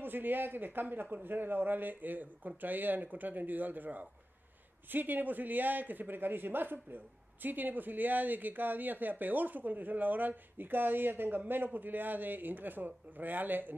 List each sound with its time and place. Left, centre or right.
0.0 s speech: right